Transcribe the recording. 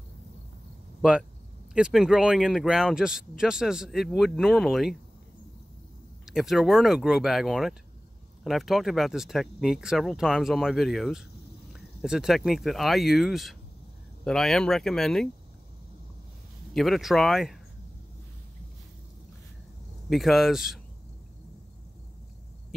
But it's been growing in the ground just as it would normally if there were no grow bag on it. And I've talked about this technique several times on my videos. It's a technique that I use, that I am recommending. Give it a try, because